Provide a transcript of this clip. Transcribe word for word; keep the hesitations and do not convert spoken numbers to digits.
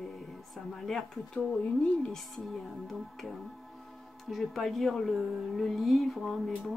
Ça m'a l'air plutôt une île ici, hein. Donc, euh, je vais pas lire le, le livre, hein, mais bon.